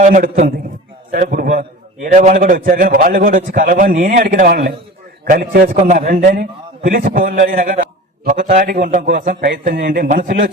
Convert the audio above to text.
నడుస్తుంది. సరే, ఇప్పుడు వేరే వాళ్ళు కూడా వచ్చారు కానీ వాళ్ళు కూడా వచ్చి కలవని నేనే అడిగిన వాళ్ళని కలిసి చేసుకుందాం రండి అని పిలిచి ఫోన్లు అడిగినా కూడా ఒకతాటికి ఉండడం కోసం ప్రయత్నం చేయండి. మనసులో.